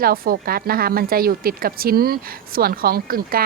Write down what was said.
เราโฟกัสนะคะ มันจะอยู่ติดกับชิ้นส่วนของกึ่งกลาง